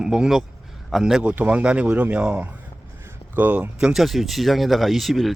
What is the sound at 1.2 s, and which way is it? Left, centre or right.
Speech, centre.